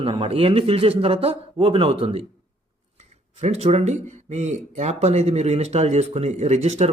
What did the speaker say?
అనమాట. ఇవన్నీ ఫిల్ చేసిన తర్వాత ఓపెన్ అవుతుంది. ఫ్రెండ్స్ చూడండి, మీ యాప్ అనేది మీరు ఇన్స్టాల్ చేసుకుని రిజిస్టర్.